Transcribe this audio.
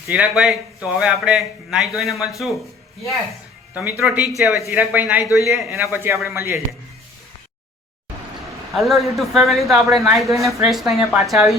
ચિરાગભાઈ, તો હવે આપણે નાહી ધોઈને મળશું. યસ. તો મિત્રો, ઠીક છે, હવે ચિરાગભાઈ નાહી ધોઈ લે, એના પછી આપણે મળીએ છીએ. Hello YouTube family, તો આપણે નાહી ધોઈને ફ્રેશ થઈને પાછા આવી.